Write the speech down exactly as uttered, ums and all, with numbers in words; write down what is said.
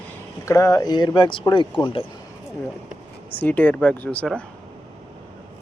ఇక్కడ air bags కూడా ఎక్కువ ఉంటాయి. Seat air bag చూసారా?